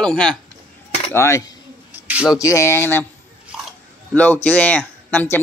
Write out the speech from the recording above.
Luôn ha. Rồi, lô chữ E anh em. Lô chữ E 500.